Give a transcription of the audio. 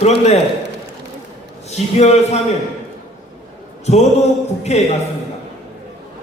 그런데 12월 3일 저도 국회에 갔습니다.